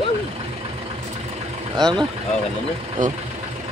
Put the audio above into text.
Ano? Oh, ganun. Oh.